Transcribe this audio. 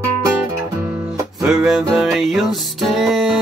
Forever you'll stay.